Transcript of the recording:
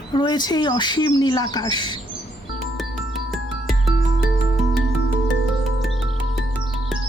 রয়েছে এই অসীম নীল আকাশ।